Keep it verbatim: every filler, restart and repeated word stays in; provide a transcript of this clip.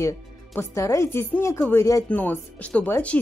Постарайтесь не ковырять нос, чтобы очистить.